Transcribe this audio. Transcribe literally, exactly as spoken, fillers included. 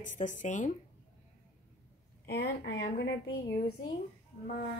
It's the same. And I am gonna be using my